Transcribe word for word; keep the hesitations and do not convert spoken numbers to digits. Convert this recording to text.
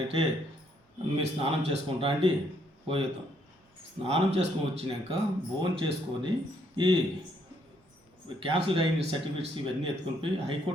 అంటే మీరు స్నానం చేసుకుంటా అండి పోయేద్దాం. స్నానం చేసుకొని వచ్చినాక భోజనం చేసుకొని ఈ క్యాన్సిల్ అయిన సర్టిఫికేట్స్ ఇవన్నీ ఎత్తుకొని పోయి హైకోర్టు.